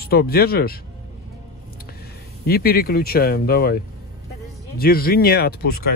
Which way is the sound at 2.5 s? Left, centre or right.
Left.